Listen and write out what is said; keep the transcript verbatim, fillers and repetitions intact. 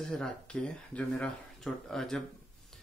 से रख के जो मेरा छोटा जब।